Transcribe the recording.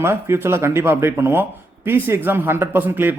நம்ம ஃபியூச்சரில் கண்டிப்பாக அப்டேட் பண்ணுவோம். PC exam 100% clear.